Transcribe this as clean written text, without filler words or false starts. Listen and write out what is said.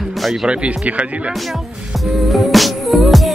А европейские ходили?